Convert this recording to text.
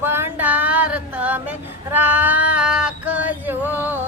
ભંડાર તમે રાખજો.